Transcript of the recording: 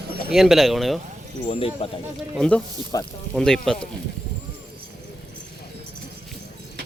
ಏನು ಬೆಲೆ ಆಗೋಣ ಇವು? ಇವು 1.20 ಆಗಿದೆ. ಒಂದು 20. 1.20.